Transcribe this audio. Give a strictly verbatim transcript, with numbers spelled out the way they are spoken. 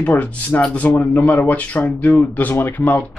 Keyboard just not doesn't want to, no matter what you're trying to do, doesn't want to come out.